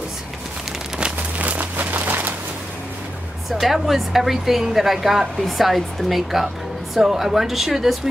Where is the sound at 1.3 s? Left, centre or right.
Right.